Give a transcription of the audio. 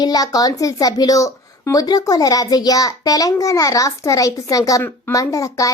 జిల్లా కౌన్సిల్ సభ్యులు ముద్రకోల రాజయ్య, తెలంగాణ రాష్ట్ర రైతు సంఘం మండల.